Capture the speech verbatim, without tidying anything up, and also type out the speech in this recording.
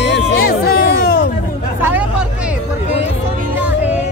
Eso. ¿Sabe por qué? Porque ese día...